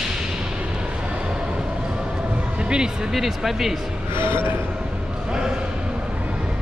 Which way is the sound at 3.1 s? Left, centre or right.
Centre.